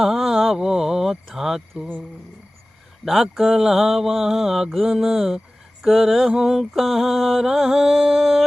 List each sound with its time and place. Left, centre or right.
0.0 s speech: centre
1.8 s speech: right
3.0 s mantra: centre